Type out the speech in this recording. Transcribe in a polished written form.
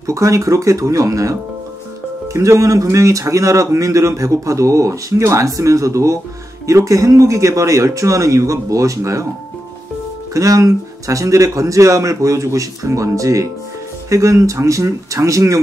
북한이 그렇게 돈이 없나요? 김정은은 분명히 자기 나라 국민들은 배고파도 신경 안 쓰면서도 이렇게 핵무기 개발에 열중하는 이유가 무엇인가요? 그냥 자신들의 건재함을 보여주고 싶은 건지, 핵은 장식용.